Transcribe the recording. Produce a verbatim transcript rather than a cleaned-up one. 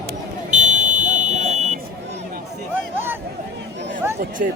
করছে।